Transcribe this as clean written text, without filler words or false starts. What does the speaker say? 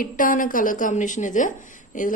ஹிட்டான colour combination இது. இதில்.